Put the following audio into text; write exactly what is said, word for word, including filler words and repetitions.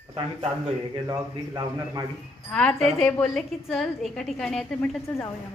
आता आम्ही चाललोय, हे लॉक बिक लावणार मागे. हा, तेच हे बोलले की चल एका ठिकाणी आहे, तर म्हटलं चल जाऊया.